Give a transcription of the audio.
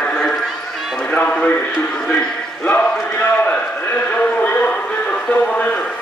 Van de Grand 2 en Super 3. Laatste finale. Renzo Jorg van Linder, Tom van Linder.